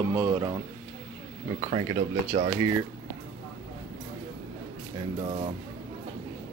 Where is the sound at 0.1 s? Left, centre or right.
Centre.